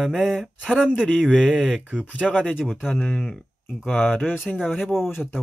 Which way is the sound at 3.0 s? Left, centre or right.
Centre.